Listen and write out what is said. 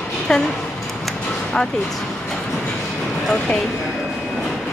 10 outage. Okay.